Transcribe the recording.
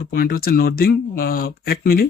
Point হচ্ছে নর্দিং 1 মিলি।